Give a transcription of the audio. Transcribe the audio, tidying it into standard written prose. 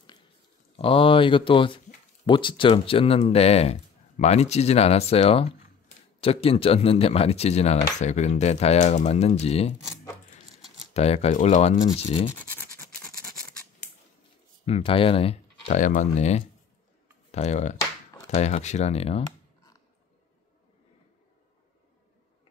이것도 모찌처럼 쪘는데 많이 찌진 않았어요. 쪘긴 쪘는데 많이 찌진 않았어요. 그런데 다이아가 맞는지, 다이아까지 올라왔는지. 다이아네. 다이아 맞네. 다이아 확실하네요.